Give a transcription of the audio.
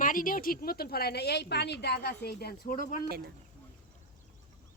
মাটিটাও ঠিক মতন ফলায় না, এই পানির দাগ আছে, এই দেন ছোট বন্যা না।